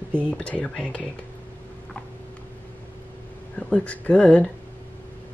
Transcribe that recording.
The potato pancake. That looks good.